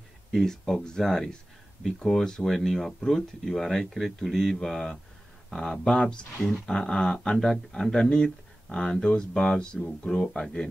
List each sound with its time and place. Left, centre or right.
0.3 s speech: centre